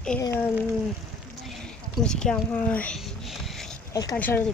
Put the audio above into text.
Come si chiama? È il cancello di